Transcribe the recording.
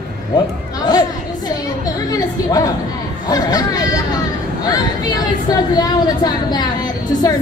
What? All right, so we're gonna skip over that. All right. All right, y'all. I'm feeling something I want to talk about to certain.